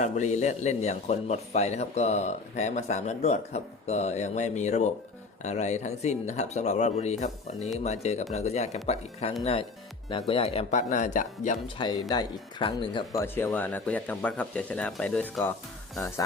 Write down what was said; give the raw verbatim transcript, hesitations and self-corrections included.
ราชบุรีเล่นเล่นอย่างคนหมดไฟนะครับ ก็แพ้มา สาม นัดรวดครับ ก็ยังไม่มีระบบอะไรทั้งสิ้นนะครับสำหรับราชบุรีครับวันนี้มาเจอกับนาโกย่าแกมปัสอีกครั้งน่านาโกย่าแกมปัสน่าจะย้ำชัยได้อีกครั้งหนึ่งครับ ก็เชื่อว่านาโกย่าแกมปัสครับจะชนะไปด้วยสกอร์